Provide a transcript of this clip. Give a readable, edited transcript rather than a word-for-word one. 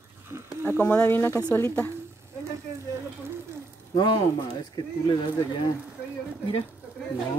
Acomoda bien la cazuelita. No, ma, es que tú le das de allá. Mira. No.